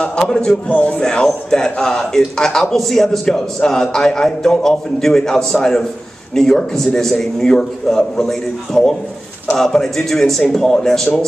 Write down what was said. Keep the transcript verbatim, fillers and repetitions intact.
Uh, I'm gonna do a poem now that uh, it, I, I will see how this goes. Uh, I, I don't often do it outside of New York because it is a New York uh, related poem. Uh, but I did do it in Saint Paul at Nationals.